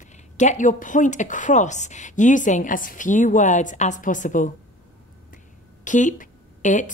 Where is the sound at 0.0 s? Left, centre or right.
Left.